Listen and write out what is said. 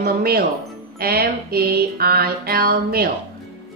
Mail, M-A-I-L, mail.